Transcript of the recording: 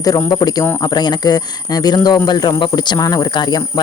ரொம்ப பிடிக்கும். அப்புறம் எனக்கு விருந்தோம்பல் ரொம்ப பிடிச்சமான ஒரு காரியம்.